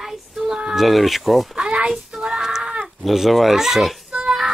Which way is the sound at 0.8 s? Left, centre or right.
Centre.